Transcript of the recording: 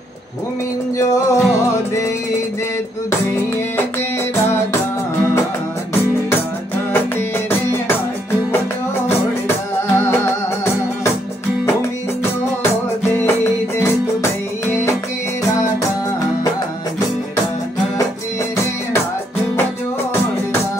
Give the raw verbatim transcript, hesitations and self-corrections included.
ओ मिंजो दे दे तू दइए तेरा दान, राधा तेरे हाथ वो जोड़दा। ओ मिंजो दे दे तू दइए तेरा दान, राधा तेरे हाथ वो जोड़दा।